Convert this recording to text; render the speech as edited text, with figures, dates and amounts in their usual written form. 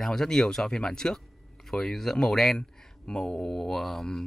Rất nhiều so với phiên bản trước, phối giữa màu đen, màu.